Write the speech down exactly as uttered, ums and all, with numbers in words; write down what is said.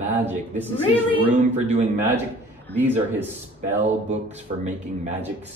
Magic. This is Really? His room for doing magic. These are his spell books for making magic.